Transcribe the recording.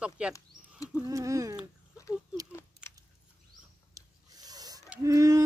សុខចិត្ត។